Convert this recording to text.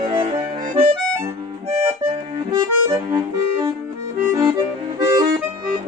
(no speech)